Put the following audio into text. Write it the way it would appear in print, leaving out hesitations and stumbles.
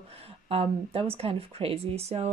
That was kind of crazy. So